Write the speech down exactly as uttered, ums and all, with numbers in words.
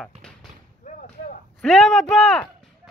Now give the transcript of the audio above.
Слева два!